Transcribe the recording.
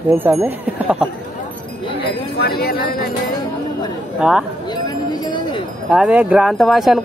ఏం స్వామి? అదే గ్రాంథ భాష.